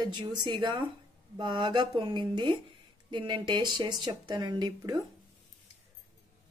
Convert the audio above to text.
జ్యూసీగా బాగా పొంగింది. దీన్ని నేను టేస్ట్ చేసి చెప్తానండి ఇప్పుడు.